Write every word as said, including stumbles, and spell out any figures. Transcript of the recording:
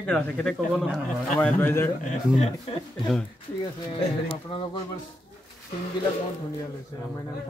তেখেতে ক'ব নহয়, আমাৰ এডভাইজাৰ। ঠিক আছে, আপোনালোকৰ চিনবিলাক বহুত ধুনীয়া লৈছে। আমাৰ।